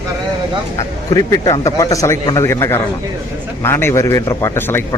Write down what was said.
குறிப்பிட்ட அந்த பாட்டை செலக்ட் பண்ணதுக்கு என்ன காரணம்? நானே வருவேன்ற பாட்டை செலக்ட்.